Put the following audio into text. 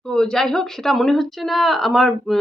তো যাই হোক, সেটা মনে হচ্ছে না আমার।